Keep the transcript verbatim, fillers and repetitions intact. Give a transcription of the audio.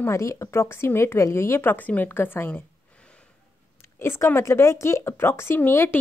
हमारी approximate value, ये approximate का साइन है, इसका मतलब है कि अप्रॉक्सीमेट।